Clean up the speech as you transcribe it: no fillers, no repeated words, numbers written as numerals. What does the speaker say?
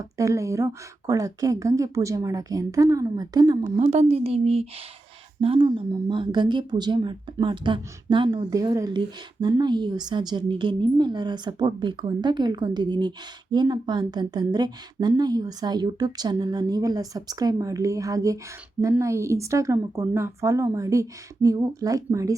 ಪಕ್ಕದಲ್ಲೇ ಇರೋ ಕೊಳಕ್ಕೆ ಗಂಗೆ ಪೂಜೆ ಮಾಡೋಕ್ಕೆ ಅಂತ ನಾನು ಮತ್ತು ನಮ್ಮಮ್ಮ ಬಂದಿದ್ದೀವಿ. ನಾನು ನಮ್ಮಮ್ಮ ಗಂಗೆ ಪೂಜೆ ಮಾಡ್ತಾ ನಾನು ದೇವರಲ್ಲಿ ನನ್ನ ಈ ಹೊಸ ಜರ್ನಿಗೆ ನಿಮ್ಮೆಲ್ಲರ ಸಪೋರ್ಟ್ ಬೇಕು ಅಂತ ಕೇಳ್ಕೊತಿದ್ದೀನಿ. ಏನಪ್ಪ ಅಂತಂತಂದರೆ, ನನ್ನ ಈ ಹೊಸ ಯೂಟ್ಯೂಬ್ ಚಾನಲ್ನ ನೀವೆಲ್ಲ ಸಬ್ಸ್ಕ್ರೈಬ್ ಮಾಡಲಿ, ಹಾಗೆ ನನ್ನ ಈ ಇನ್ಸ್ಟಾಗ್ರಾಮ್ ಅಕೌಂಟ್ನ ಫಾಲೋ ಮಾಡಿ, ನೀವು ಲೈಕ್ ಮಾಡಿ.